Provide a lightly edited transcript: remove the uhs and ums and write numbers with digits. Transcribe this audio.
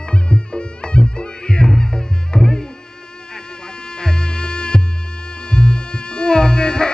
Wong.